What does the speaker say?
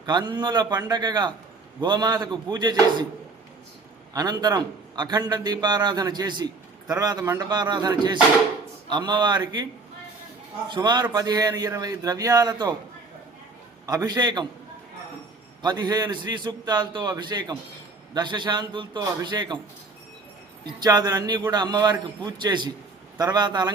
కన్నుల పండగగా గోమాతకు పూజ చేసి అనంతరం అఖండ దీపారాధన చేసి తర్వాత మండపారాధన చేసి అమ్మవారికి సుమారు 15-20 ద్రవ్యాలతో అభిషేకం, 15 శ్రీ సూక్తాలతో అభిషేకం, దశశాంతులతో అభిషేకం ఇత్యాదులన్నీ కూడా అమ్మవారికి పూజ చేసి తర్వాత.